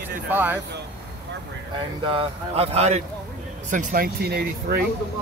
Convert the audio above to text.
65, and I've had it since 1983.